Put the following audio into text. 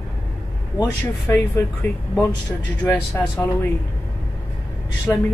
What's your favourite creep monster to dress as Halloween? Just let me know.